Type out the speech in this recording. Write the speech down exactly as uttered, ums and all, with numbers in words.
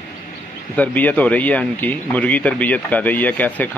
तरबियत हो रही है उनकी, मुर्गी तरबियत कर रही है कैसे।